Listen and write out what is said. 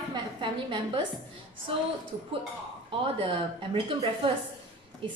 Family members, so to put all the American breakfast is